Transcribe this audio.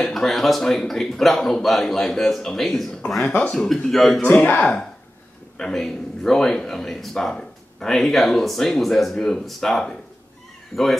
Grand Hustle ain't put out nobody like that's amazing. Grand Hustle. Young Dro. T.I. I mean, Dro ain't. I mean, stop it. I ain't, he got little singles that's good, but stop it. Go ahead.